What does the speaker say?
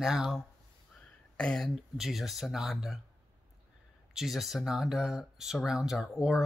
Now, and Jesus Sananda. Jesus Sananda surrounds our aura.